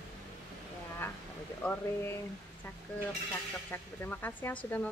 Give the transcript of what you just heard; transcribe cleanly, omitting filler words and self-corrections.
Ya, baju orange, cakep, cakep, cakep. Terima kasih yang sudah.